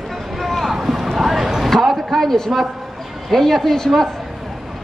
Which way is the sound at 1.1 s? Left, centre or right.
Centre.